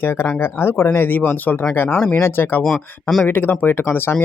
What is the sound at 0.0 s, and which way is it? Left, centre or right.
Speech, left.